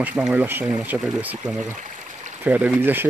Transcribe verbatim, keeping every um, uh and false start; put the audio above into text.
Most már majd lassan jön a csepegőszikla meg a ferdevízesés.